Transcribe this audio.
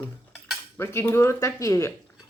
ไปกินอยู่ตะกี้